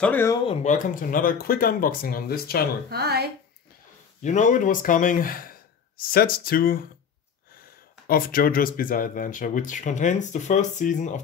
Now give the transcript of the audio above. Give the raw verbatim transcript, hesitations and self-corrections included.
Hello and welcome to another quick unboxing on this channel. Hi. You know it was coming, set two of JoJo's Bizarre Adventure, which contains the first season of